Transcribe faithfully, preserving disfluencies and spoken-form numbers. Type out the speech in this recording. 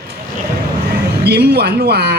ยิ้มหวานหวาน。